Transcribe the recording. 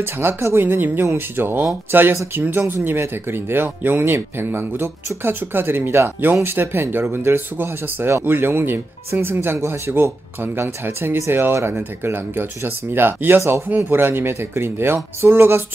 장악하고 있는 임영웅씨죠. 자, 이어서 김정수님의 댓글인데요. 영웅님 100만 구독 축하드립니다. 영웅시대 팬 여러분들 수고하셨어요. 울 영웅님 승승장구하시고 건강 잘 챙기세요 라는 댓글 남겨주셨습니다. 이어서 홍보라님의 댓글인데요. 솔로 가수.